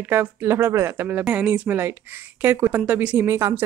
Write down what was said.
का लफड़ा पड़ जाता है, मतलब है नहीं इसमें लाइट। खैर कोई अपन तो अभी इसी में ही काम।